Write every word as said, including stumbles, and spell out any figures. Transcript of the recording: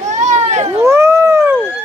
Woo!